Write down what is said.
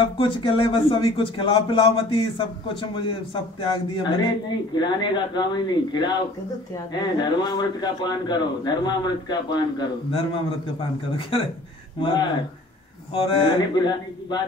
सब कुछ के लिए बस अभी कुछ खिलाओ पिलाओ मती, सब कुछ मुझे सब त्याग दिया। अरे नहीं, खिलाने का काम ही नहीं, खिलाओ धर्मामृत का पान करो, धर्मामृत का पान करो, धर्मामृत का पान करो। क्या और खिलाने पिलाने की बात।